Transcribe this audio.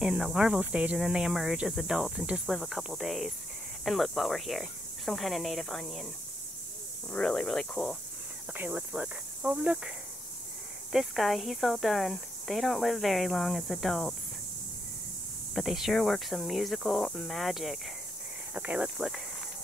In the larval stage, and then they emerge as adults and just live a couple days. And look while we're here, some kind of native onion. Really, really cool. Okay, let's look. Oh, look. This guy, he's all done. They don't live very long as adults, but they sure work some musical magic. Okay, let's look.